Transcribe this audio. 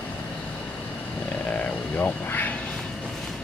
There we go.